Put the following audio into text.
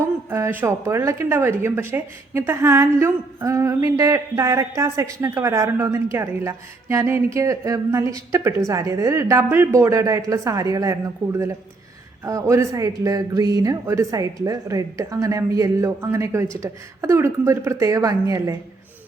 ഷോപ്പുകളിലൊക്കെ ഉണ്ടാവുമായിരിക്കും, പക്ഷേ ഇങ്ങനത്തെ ഹാൻഡ്ലൂമിന്റെ ഡയറക്റ്റ് ആ സെക്ഷനൊക്കെ വരാറുണ്ടോ എന്ന് എനിക്കറിയില്ല. എനിക്ക് നല്ല ഇഷ്ടപ്പെട്ടു സാരി. അതായത് ഡബിൾ ബോർഡേഡ് ആയിട്ടുള്ള സാരികളായിരുന്നു കൂടുതലും. ഒരു സൈഡിൽ ഗ്രീന്, ഒരു സൈഡിൽ റെഡ്, അങ്ങനെ യെല്ലോ, അങ്ങനെയൊക്കെ വെച്ചിട്ട് അത് ഉടുക്കുമ്പോൾ ഒരു പ്രത്യേക ഭംഗിയല്ലേ.